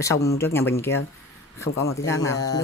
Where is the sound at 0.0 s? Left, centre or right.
Centre.